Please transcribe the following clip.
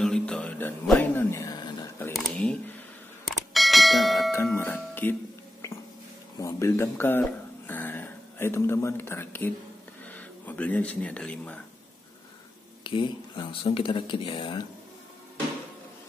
Toy dan mainannya. Nah, kali ini kita akan merakit mobil damkar. Nah, ayo teman-teman kita rakit mobilnya. Di sini ada 5. Oke, langsung kita rakit ya.